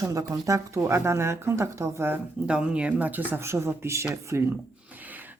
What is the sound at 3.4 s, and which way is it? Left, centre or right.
Speech, right.